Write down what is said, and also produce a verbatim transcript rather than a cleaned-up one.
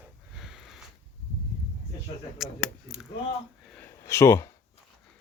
Це щас якраз як завжди. Що?